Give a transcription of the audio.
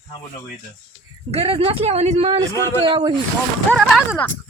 थांबू नको इथं. गरज नसल्यावानीच माणूस करतोय अहो ही. जरा बाजूला.